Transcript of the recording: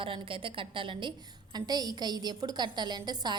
అయితే కట్టాలండి. అంటే ఇక ఇది ఎప్పుడు కట్టాలి అంటే.